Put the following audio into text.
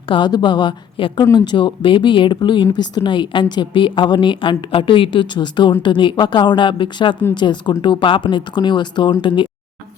కాదు బావా, ఎక్కడి నుంచో బేబీ ఏడుపులు వినిపిస్తున్నాయి అని చెప్పి అవని అటు ఇటు చూస్తూ ఉంటుంది. ఒక ఆవిడ భిక్షాటన చేసుకుంటూ పాపను ఎత్తుకుని వస్తూ ఉంటుంది.